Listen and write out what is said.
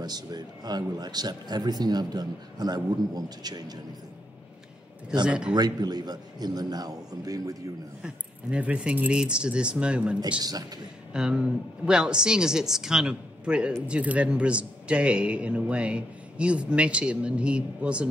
Rest of it. I will accept everything I've done, and I wouldn't want to change anything. Because I'm a great believer in the now and being with you now. And everything leads to this moment. Exactly. Well, seeing as it's kind of Duke of Edinburgh's day, in a way, you've met him and he wasn't.